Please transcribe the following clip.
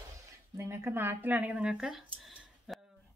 നിങ്ങൾക്ക് നാട്ടിലാണെങ്കിൽ നിങ്ങൾക്ക്.